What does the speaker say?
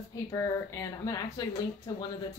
Paper, and I'm going to actually link to one of the